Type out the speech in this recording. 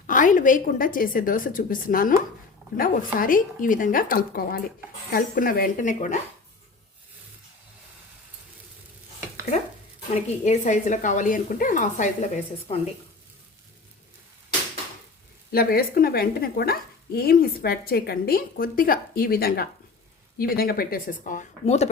Oil వేయకుండా చేసే దోశ చూపిస్తున్నాను. కూడా ఒకసారి ఈ విధంగా కలుపుకోవాలి. కలుపుకున్న వెంటనే కూడా ఇక్కడ మనకి ఏ సైజులో కావాలి అనుకుంటే ఆ సైజులో వేసేసుకోండి. ఇలా వేసుకున్న వెంటనే కూడా ఏమి స్ప్రెడ్ చేయకండి, కొద్దిగా ఈ విధంగా పెట్టేసేసుకోవాలి. మూత.